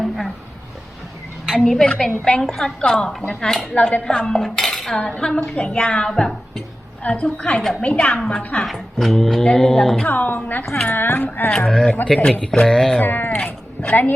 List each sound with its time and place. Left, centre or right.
1.5 s a woman's voice: centre
4.0 s cutlery: centre
4.9 s a woman's voice: centre
8.5 s a woman's voice: centre
10.1 s a woman's voice: left
11.5 s a woman's voice: centre
13.0 s speech: left
13.3 s speech: centre